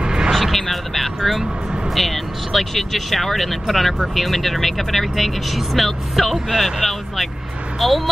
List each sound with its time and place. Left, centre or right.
0.0 s vehicle: centre
0.3 s a sound: centre
2.0 s speech: centre